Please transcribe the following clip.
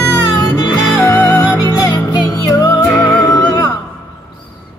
The love you left in your arms.